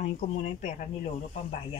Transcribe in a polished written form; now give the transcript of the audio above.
Ko muna yung pera ni Lolo pambayad.